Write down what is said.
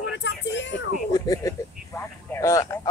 Want to talk to you.